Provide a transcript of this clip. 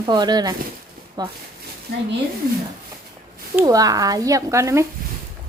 พ่อเด้อนะ บ่ ได้ยิน ว้าเยี่ยมกันได้ไหม